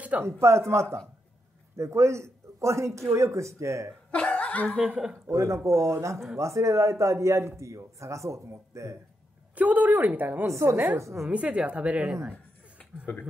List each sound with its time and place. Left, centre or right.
0.2 s a man's voice: right
4.1 s cough: left
4.7 s a woman's voice: right
5.3 s a man's voice: right
9.6 s a woman's voice: right
10.4 s a man's voice: right
11.2 s a woman's voice: right